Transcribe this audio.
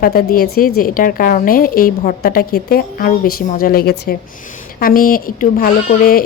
পাতা দিয়েছি, যে এটার কারণে এই ভর্তাটা খেতে আরও বেশি মজা লেগেছে। আমি একটু ভালো করে